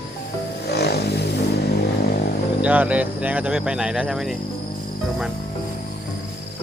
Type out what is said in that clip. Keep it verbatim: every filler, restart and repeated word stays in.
สุดยอดเลยแสดงว่าจะไม่ไปไหนแล้วใช่ไหมนี่ ดูมัน